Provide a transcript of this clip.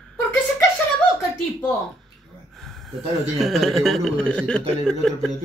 Porque se calla la boca el tipo. Total lo tiene el padre que boludo, dice, total el otro pelotudo.